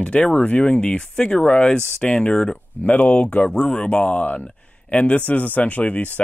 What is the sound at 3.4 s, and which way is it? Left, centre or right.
Speech, centre.